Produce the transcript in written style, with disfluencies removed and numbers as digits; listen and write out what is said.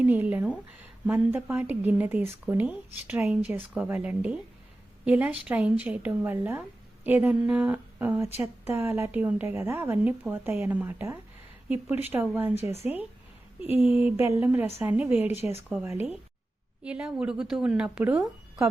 నీళ్లను మందపాటి గిన్నె తీసుకుని స్ట్రైన్ చేసుకోవాలండి. ఇలా స్ట్రైన్ చేయటం వల్ల ఏదన్నా చెత్త అలాంటివి ఉంటాయి కదా, అవన్నీ పోతాయి అన్నమాట. ఇప్పుడు స్టవ్ ఆన్ చేసి ఈ బెల్లం రసాన్ని వేడి చేసుకోవాలి. ఇలా ఉడుకుతూ ఉన్నప్పుడు.